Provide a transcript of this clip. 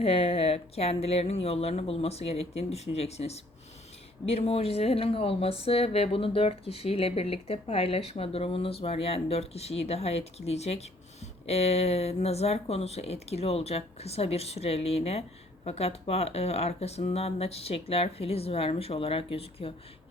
Kendilerinin yollarını bulması gerektiğini düşüneceksiniz. Bir mucizenin olması ve bunu 4 kişiyle birlikte paylaşma durumunuz var. Yani 4 kişiyi daha etkileyecek. Nazar konusu etkili olacak kısa bir süreliğine. Fakat arkasından da çiçekler filiz vermiş olarak gözüküyor.